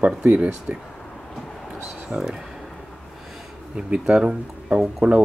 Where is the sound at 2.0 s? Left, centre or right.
Centre.